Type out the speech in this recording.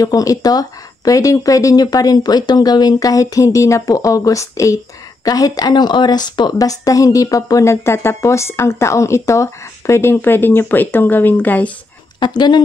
Kong ito, pwedeng pwede nyo pa rin po itong gawin kahit hindi na po August 8. Kahit anong oras po, basta hindi pa po nagtatapos ang taong ito, pwedeng pwede nyo po itong gawin, guys. At ganun.